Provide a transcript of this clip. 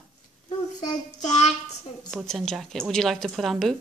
Boots and jacket. Boots and jacket. Would you like to put on boots?